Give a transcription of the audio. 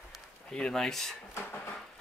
Heat a nice.